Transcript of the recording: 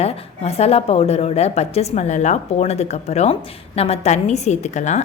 மசாலா பவுடரோட பச்சை ஸ்மெல்லெல்லாம் போனதுக்கப்புறம் நம்ம தண்ணி சேர்த்துக்கலாம்.